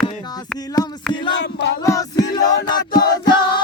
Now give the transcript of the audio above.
একা ছিলাম, ছিলাম ভালো, ছিল না তো।